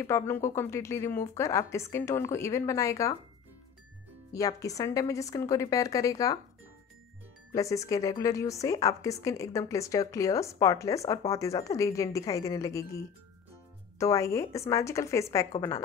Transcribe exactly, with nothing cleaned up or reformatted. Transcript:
Problem को completely remove कर आपके स्किन टोन को इवन बनाएगा। ये आपकी sun damage skin को रिपेयर करेगा। प्लस इसके रेगुलर यूज से आपकी स्किन एकदम crystal clear, spotless और बहुत ही ज़्यादा रेडिएंट दिखाई देने लगेगी। तो आइए इस magical face pack को बनाना।